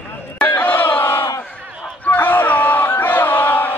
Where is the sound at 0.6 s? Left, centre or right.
Left.